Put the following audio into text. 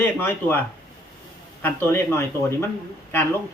เลขน้อยตัว คันตัวเลขน้อยตัวนี่มันการลง